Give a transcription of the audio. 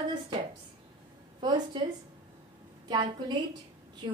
Other steps. First is calculate.